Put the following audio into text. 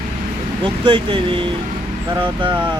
బొగ్గు అయితేమి, తర్వాత.